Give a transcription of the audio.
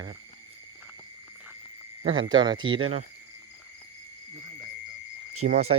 ครับ มาหันเจ้าหน้าที่ได้เนาะ ขี่มอไซค์